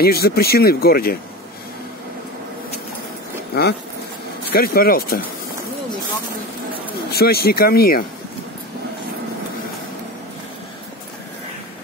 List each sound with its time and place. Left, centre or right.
0.0 s speech: left
4.5 s speech: left
7.1 s speech: left